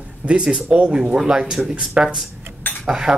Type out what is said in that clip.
This is all we would like to expect. Have.